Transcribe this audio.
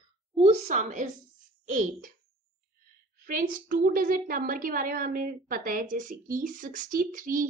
whose sum is 8. Friends, two digit number के बारे में हमें पता है, जैसे कि 63।